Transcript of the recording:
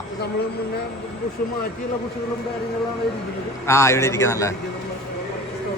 നമ്മൾ മുന്നേ ബുഷ് മാറ്റിയുള്ള ബുഷുകളും കാര്യങ്ങളാണ് ഇരിക്കുന്നത്. ആ, ഇവിടെ ഇരിക്കുന്നല്ലേ.